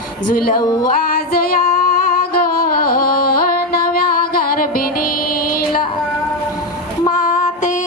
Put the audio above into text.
झुलवू आज या ग नव्या गर्भिणीला. माते.